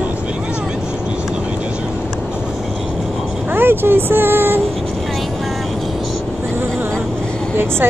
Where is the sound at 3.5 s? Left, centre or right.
Right.